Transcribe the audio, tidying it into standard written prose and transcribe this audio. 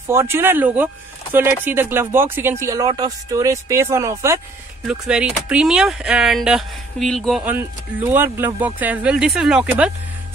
Fortuner logo. So let's see the glove box. You can see a lot of storage space on offer. Looks very premium. And we'll go on lower glove box as well. This is lockable.